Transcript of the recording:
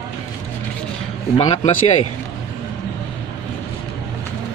Umangat na siya eh.